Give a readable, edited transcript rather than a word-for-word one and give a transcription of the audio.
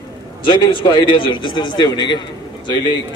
जहिले उसको आइडियाजहरू त्यस्तै त्यस्तै हुने के, जहिले।